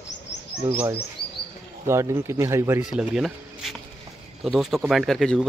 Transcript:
देखो भाई गार्डनिंग कितनी हरी भरी सी लग रही है ना। तो दोस्तों कमेंट करके जरूर।